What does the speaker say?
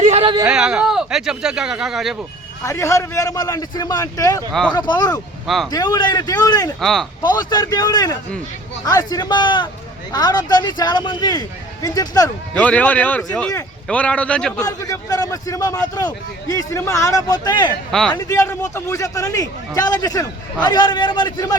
ఏ, ఆగా. ఏ, చెప్పు చెప్పు, కాకా కాకా చెప్పు. హరిహర వీరమల్లు అంటే సినిమా అంటే ఒక పవరు, దేవుడైన పవర్ స్టార్ దేవుడైన ఆ సినిమా ఆడొద్దని చాలా మంది పెంచుతున్నారు. ఎవరు ఎవరు ఎవరు ఎవరు ఆడొద్దని చెప్తున్నారు? చెప్తారమ్మా. సినిమా మాత్రం ఈ సినిమా ఆడపోతే అన్ని థియేటర్ మొత్తం మూసేస్తానని ఛాలెంజ్ చేశాను. హరిహర వీరమల్లు సినిమా.